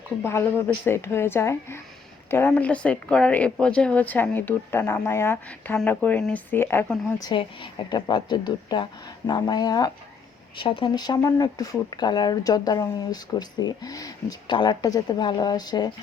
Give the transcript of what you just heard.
খুব ভালোভাবে সেট হয়ে যায়। ক্যারামেলটা সেট করার এ পর্যায়ে হচ্ছে আমি দুধটা নামায়া ঠান্ডা করে নিছি। এখন হচ্ছে একটা পাত্রে দুধটা নামায়া সাথে আমি সামান্য একটু ফুড কালার জর্দা রং ইউজ করছি, কালারটা যাতে ভালো আসে।